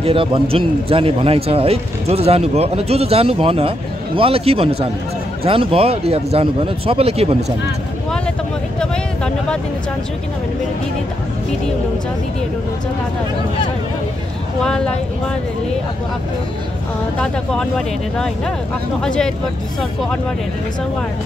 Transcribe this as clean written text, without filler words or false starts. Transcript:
लागेर जुन जाने भनाइ छ है, जो जो जानुभयो अनि जो जो जानु भएन उहाँलाई के भन्न चाहनुहुन्छ? जानुभयो या जानु भएन सबैलाई के भन्न चाहनुहुन्छ? उहाँलाई त म एकदमै धन्यवाद दिन चाहन्छु, किनभने मेरो दिदी हुनुहुन्छ, दिदीहरू हुनुहुन्छ, दादाहरू हुनुहुन्छ होइन। उहाँहरूले अब आफ्नो दादाको अनुहार हेरेर होइन, आफ्नो अजय एडवर्ड सरको अनुहार हेरेर चाहिँ उहाँहरूले।